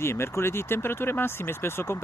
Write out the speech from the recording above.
E mercoledì temperature massime spesso comprese.